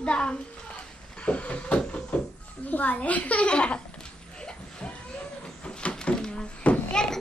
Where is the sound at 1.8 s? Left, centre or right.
Left.